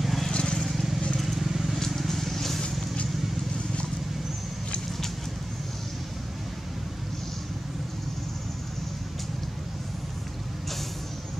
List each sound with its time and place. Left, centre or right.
0.0 s vehicle: centre
0.3 s vehicle: left
1.2 s vehicle: centre
1.9 s vehicle: centre